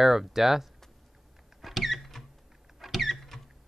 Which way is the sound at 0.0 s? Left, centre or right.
Centre.